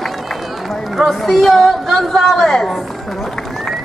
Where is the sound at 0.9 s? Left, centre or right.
Centre.